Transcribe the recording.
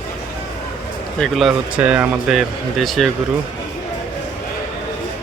এগুলা হচ্ছে আমাদের দেশীয় গরু।